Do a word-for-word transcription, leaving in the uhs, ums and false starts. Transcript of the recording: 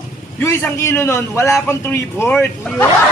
Yung isang kilo nun, wala pang three fourth.